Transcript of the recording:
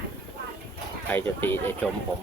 ใครจะติจะชมผม